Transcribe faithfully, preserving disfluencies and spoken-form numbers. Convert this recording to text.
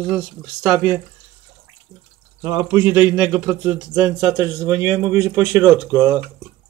Zostawię. No a później do innego producenta też dzwoniłem, mówi, że po środku, a